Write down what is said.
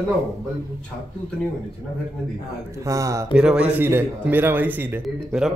ना हो, बल्कि छाती उतनी होनी चाहिए ना, फिर नहीं दिखता। हाँ, मेरा वही सीन है, मेरा वही सीन है, मेरा।